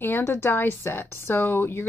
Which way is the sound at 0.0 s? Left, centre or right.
Left.